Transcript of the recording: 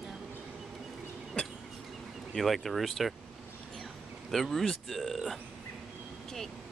No. You like the rooster? Yeah. The rooster. Okay.